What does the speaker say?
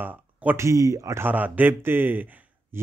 कोठी 18 देवते।